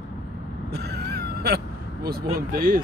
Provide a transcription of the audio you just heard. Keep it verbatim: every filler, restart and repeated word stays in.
Was war denn das?